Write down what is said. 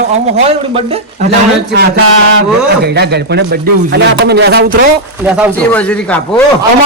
આમ હોય વળી બર્થડે? આખા ગયડા ગડપણે બર્થડે ઉજવે. અલ્યા, તમે નેસા ઉતરો, નેસા ઉતરો. મજૂરી કાપો. આમાં.